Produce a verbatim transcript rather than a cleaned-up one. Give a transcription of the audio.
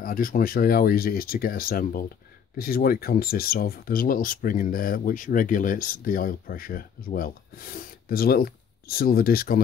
I just want to show you how easy it is to get assembled. This is what it consists of. There's a little spring in there which regulates the oil pressure as well. There's a little silver disc on the